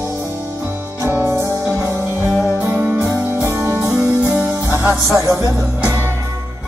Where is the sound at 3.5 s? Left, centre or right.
Right.